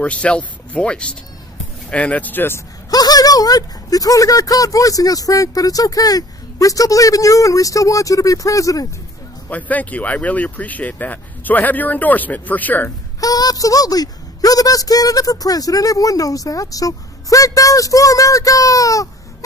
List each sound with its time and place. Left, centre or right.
0.0 s speech: centre
2.9 s speech: left
9.5 s speech: centre
13.2 s speech: left